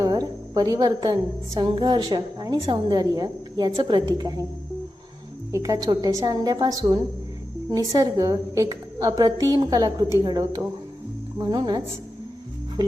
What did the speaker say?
परिवर्तन, संघर्ष आणि सौंदर्य याचं प्रतीक आहे. एका छोट्याशा अंड्यापासून निसर्ग एक अप्रतिम कलाकृती घडवतो. म्हणूनच.